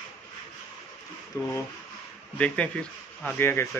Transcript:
तो देखते हैं फिर आगे कैसा।